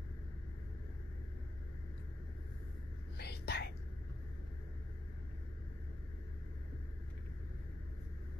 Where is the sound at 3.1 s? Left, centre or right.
Left.